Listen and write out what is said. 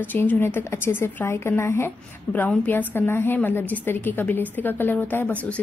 Change होने तक अच्छे से फ्राई करना है, ब्राउन प्याज करना है, मतलब जिस तरीके का बिलेस्ते का कलर होता है बस उसी।